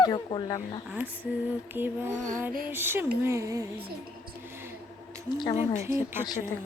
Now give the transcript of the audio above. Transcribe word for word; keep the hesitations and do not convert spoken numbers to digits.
Video করলাম না। কেমন হয়েছে পাশে।